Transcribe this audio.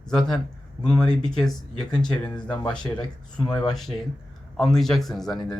Zaten bu numarayı bir kez yakın çevrenizden başlayarak sunmaya başlayın. Anlayacaksınız hani.